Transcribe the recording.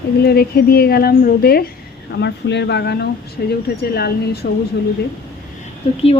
এগুলো রেখে দিয়ে গেলাম রোদে। আমার ফুলের বাগানও সেজে উঠেছে লাল নীল সবুজ হলুদে। তো কি।